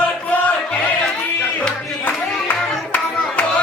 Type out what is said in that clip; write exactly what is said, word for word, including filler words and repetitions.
Four K G.